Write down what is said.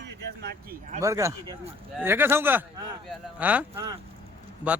बरं का, एकच सांगू का? हा.